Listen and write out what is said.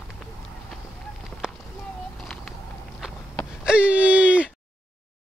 اي.